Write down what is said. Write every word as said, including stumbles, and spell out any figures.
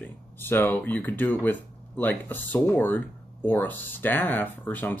So you could do it with like a sword or a staff or something.